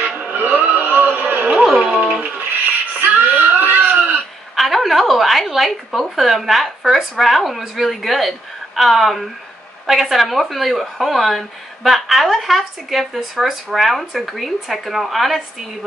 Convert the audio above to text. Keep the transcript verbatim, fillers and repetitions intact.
Ooh. I don't know. I like both of them. That first round was really good. Um, like I said, I'm more familiar with Hoan, but I would have to give this first round to Green Tech in all honesty.